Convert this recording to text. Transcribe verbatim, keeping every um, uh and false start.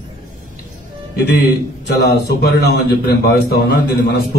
ఇది చాలా సుపరిణామం అని చెప్పి నేను భావిస్తా ఉన్నాను. దీన్ని మనస్ఫూర్తిగా.